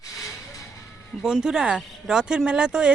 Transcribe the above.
বন্ধুরা, রথের মেলা তো।